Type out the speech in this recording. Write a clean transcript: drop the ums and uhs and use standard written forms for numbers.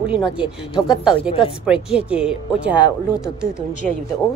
Ua li no ces thaum koj tawm ces koj spray kiag ces ua cas luag tus twg tus ntsia yus tias.